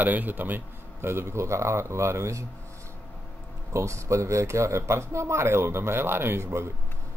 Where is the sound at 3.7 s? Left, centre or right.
Right.